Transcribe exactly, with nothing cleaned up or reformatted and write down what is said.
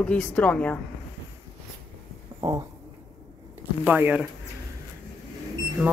Drugiej stronie. O, taki bajer. No.